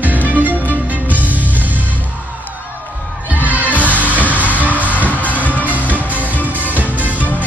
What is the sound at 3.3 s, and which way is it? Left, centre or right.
Crowd, right.